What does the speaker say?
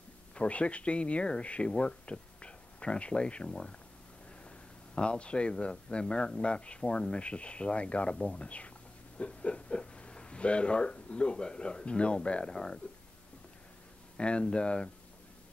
For 16 years, she worked at translation work. I'll say the American Baptist Foreign Mission Society got a bonus. Bad heart, no bad heart. No bad heart. And